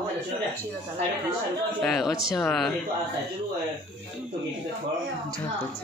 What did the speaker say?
Ua tsaug.